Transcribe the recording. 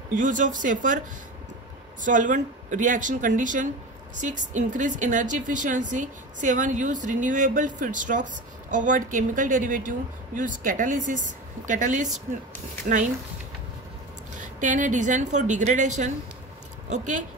Use of safer solvent reaction condition. 6. Increase energy efficiency. 7. Use renewable feedstocks. Avoid chemical derivative. Use catalyst. 9. 10. A design for degradation. Okay.